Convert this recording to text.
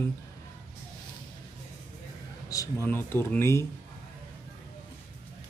Shimano Tourney.